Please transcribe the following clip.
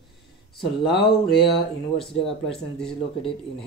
So Laurea University of Applied Science, this is located in